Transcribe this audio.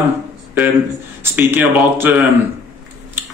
Speaking about.